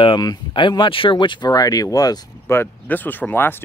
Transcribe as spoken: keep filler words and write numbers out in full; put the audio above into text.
Um, I'm not sure which variety it was, but this was from last